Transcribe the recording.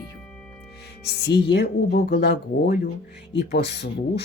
Сие убо глаголю и послушаю.